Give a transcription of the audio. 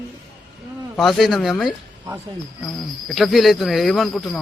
Pass అయిందా మీ అమ్మాయి? Pass అయింది. ఎట్లా ఫీల్ అవుతున్నాయి, ఏమనుకుంటున్నావు?